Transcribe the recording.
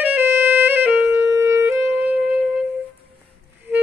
(no speech)